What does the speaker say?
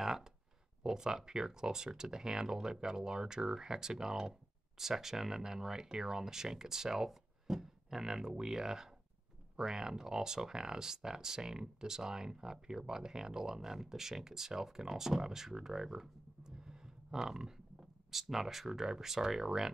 Both up here closer to the handle, they've got a larger hexagonal section, and then right here on the shank itself. And then the Wiha brand also has that same design up here by the handle, and then the shank itself can also have a screwdriver. Not a screwdriver, sorry, a wrench.